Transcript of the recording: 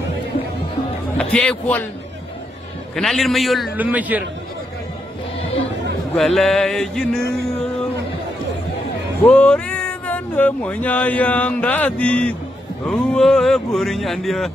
Athiɛɛi Kuɔl. Kën Alir Mayol, Luth Macir. Guɛlɛ ë jïn. Bor ë dhɛn ë mony ayaŋ da dhïth. Wo ë Bor nyandiɛ.